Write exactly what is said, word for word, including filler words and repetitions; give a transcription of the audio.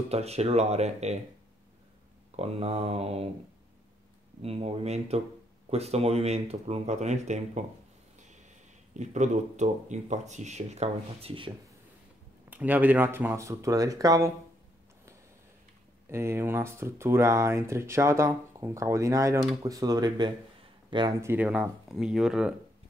Al cellulare e con uh, un movimento, questo movimento prolungato nel tempo, il prodotto impazzisce, il cavo impazzisce. Andiamo a vedere un attimo la struttura del cavo. È una struttura intrecciata con cavo di nylon, questo dovrebbe garantire una miglior